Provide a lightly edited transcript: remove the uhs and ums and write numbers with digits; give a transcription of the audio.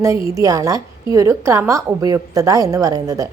രീതിയാണ് ഈ ഒരു ക്രമ ഉപയുക്തത എന്ന് പറയുന്നത്.